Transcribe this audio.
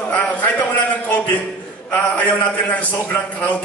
Kahit na wala ng COVID, ayaw natin ng sobrang crowd.